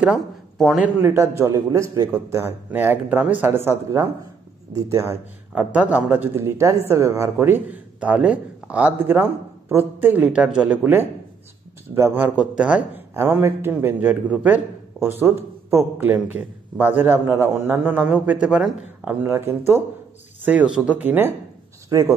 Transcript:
গ্রাম 15 litre জলে গুলে spray করতে হয়, মানে এক ড্রামে 7.5 গ্রাম দিতে হয়। অর্থাৎ আমরা যদি লিটার হিসাবে ব্যবহার করি তাহলে আধ গ্রাম প্রত্যেক লিটার জলে গুলে ব্যবহার করতে হয় অ্যামামেকটিন বেনজয়েড গ্রুপের ওষুধ প্রোক্লেমকে। বাজারে আপনারা অন্যান্য নামেও পেতে পারেন, আপনারা কিন্তু সেই ওষুধও কিনে স্প্রে করতে।